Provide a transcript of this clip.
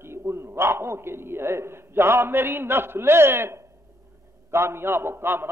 की उन राहों के लिए है जहां मेरी नस्लें कामयाब और कामरान।